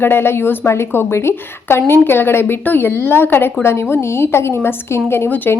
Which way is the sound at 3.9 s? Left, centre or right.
Left.